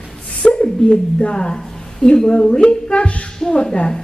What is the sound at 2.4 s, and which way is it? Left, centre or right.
Speech, left.